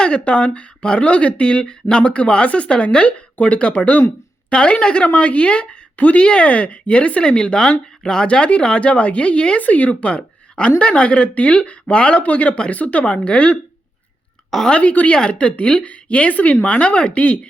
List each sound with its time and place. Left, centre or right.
0.0 s a woman's voice: left
14.7 s a woman's voice: left